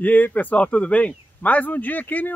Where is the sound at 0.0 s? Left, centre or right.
Left.